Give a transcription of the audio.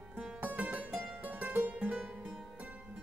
(no speech)